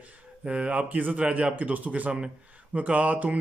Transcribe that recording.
आपकी इज़्ज़त रह जाए आपके दोस्तों के सामने। उन्होंने कहा तुम।